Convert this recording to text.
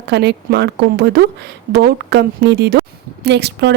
Connect ಮಾಡ್ಕೊಬೋದು. Boat ಕಂಪ್ನಿದಿದು. Next product.